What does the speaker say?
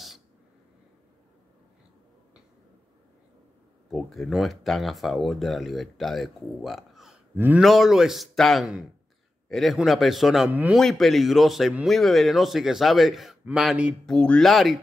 Porque no están a favor de la libertad de Cuba. No lo están. Eres una persona muy peligrosa y muy venenosa y que sabe manipular y